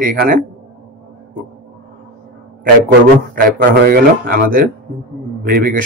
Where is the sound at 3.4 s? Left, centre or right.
Right.